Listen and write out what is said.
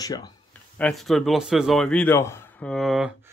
Eto, to je bilo sve za ovaj video.